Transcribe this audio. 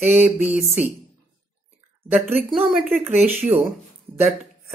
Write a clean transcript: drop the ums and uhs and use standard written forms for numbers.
ABC. The trigonometric ratio that